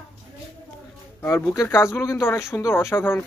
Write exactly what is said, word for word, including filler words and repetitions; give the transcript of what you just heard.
আর বুকের কাজগুলো কিন্তু অনেক সুন্দর, অসাধারণ।